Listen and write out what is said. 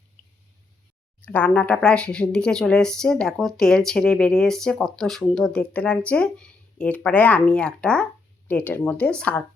রান্নাটা প্রায় শেষের দিকে চলে এসছে। দেখো তেল ছেড়ে বেরিয়ে এসছে, কত সুন্দর দেখতে লাগছে। এরপরে আমি একটা প্লেটের মধ্যে সার্ভ।